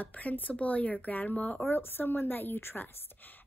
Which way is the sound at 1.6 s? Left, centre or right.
Left.